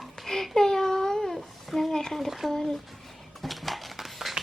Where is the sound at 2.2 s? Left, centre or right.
Centre.